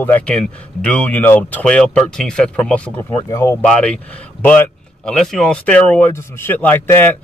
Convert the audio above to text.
That can do, you know, 12, 13 sets per muscle group and work their whole body. But unless you're on steroids or some shit like that,